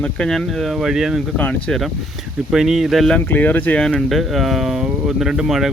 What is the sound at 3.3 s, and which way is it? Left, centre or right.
Speech, left.